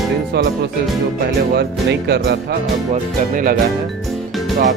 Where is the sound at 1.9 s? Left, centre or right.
Right.